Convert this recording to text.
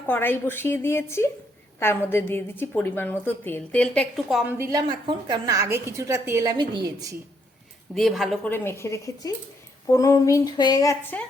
কড়াই বসিয়ে দিয়েছি, তার মধ্যে দিয়ে দিচ্ছি পরিমাণ মতো তেল। তেলটা একটু কম দিলাম এখন, কারণ আগে কিছুটা তেল আমি দিয়েছি। দিয়ে ভালো করে মেখে রেখেছি। 15 মিনিট হয়ে গেছে।